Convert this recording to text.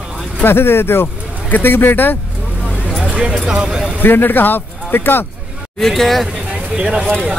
पैसे दे देते हो। कितने की प्लेट है? 300 का हाफ टिक्का। ये क्या है? चिकन अफगानी है।